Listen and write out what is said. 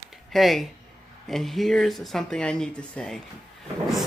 Hey, and here's something I need to say.